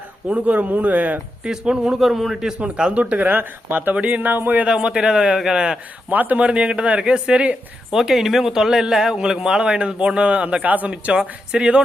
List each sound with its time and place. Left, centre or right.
0.3 s speech: right
1.5 s a man's voice: centre
2.0 s a man's voice: centre
2.6 s a man's voice: right
3.2 s speech: right
3.9 s speech: right
4.6 s a man's voice: right
6.1 s speech: right
6.4 s a man's voice: right
7.9 s a man's voice: centre